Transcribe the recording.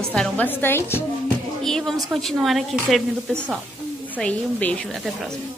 Gostaram bastante. E vamos continuar aqui servindo o pessoal. Isso aí, um beijo, até a próxima.